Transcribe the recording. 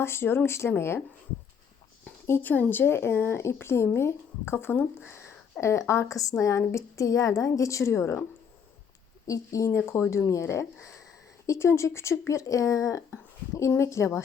Başlıyorum işlemeye. İlk önce ipliğimi kafanın arkasına, yani bittiği yerden geçiriyorum. İlk iğne koyduğum yere. İlk önce küçük bir ilmek ile başlıyorum.